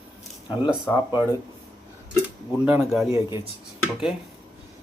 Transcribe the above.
நல்ல சாப்பாடு, குண்டான காலி ஆக்கியாச்சு. ஓகே.